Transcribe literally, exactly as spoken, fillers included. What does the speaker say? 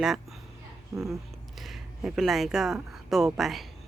แล้ว อืม ไม่เป็นไรก็โตไป